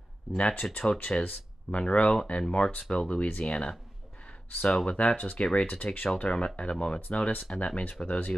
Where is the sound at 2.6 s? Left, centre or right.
Centre.